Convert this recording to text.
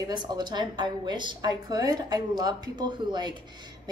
This all the time. I wish I could. I love people who like